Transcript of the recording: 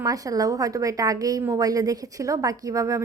মাশাআল্লাহ, ও হয়তো এটা আগেই মোবাইলে দেখেছিল বা কীভাবে আমি।